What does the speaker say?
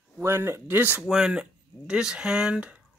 When this hand.